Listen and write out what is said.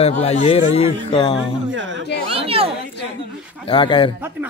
De playera, hijo. Le va a caer.